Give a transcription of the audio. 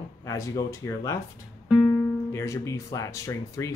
As you go to your left, there's your B flat string, 3,